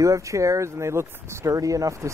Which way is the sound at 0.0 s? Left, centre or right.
Right.